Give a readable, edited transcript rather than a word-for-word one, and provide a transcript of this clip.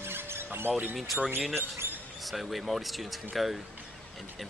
A Māori mentoring unit, so where Māori students can go and